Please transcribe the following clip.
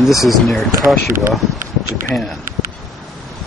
This is near Kashiwa, Japan.